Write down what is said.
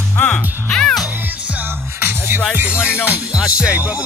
Ow! That's right, the one and only. Ashe, Brother.